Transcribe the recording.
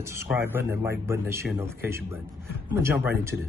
Subscribe button, that like button, that share notification button. I'm gonna jump right into this.